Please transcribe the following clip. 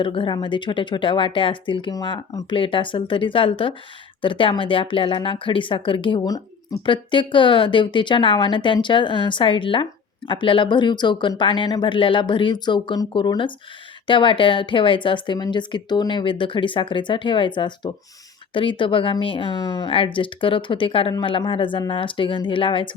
घरामध्ये छोट्या छोट्या वाट्या असतील किंवा प्लेट असेल तरी चालतं. तर त्यामध्ये आपल्याला ना खडीसाखर घेऊन प्रत्येक देवतेच्या नावानं त्यांच्या साईडला आपल्याला भरीव चौकन, पाण्याने भरलेला भरीव चौकन करूनच त्या वाट्या ठेवायचा असते, म्हणजेच की तो नैवेद्य खडीसाखरेचा ठेवायचा असतो. तर इथं बघा मी ॲडजस्ट करत होते, कारण मला महाराजांना अष्टगंध हे लावायचं.